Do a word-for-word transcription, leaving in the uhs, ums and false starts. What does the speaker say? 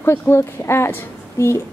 Quick look at the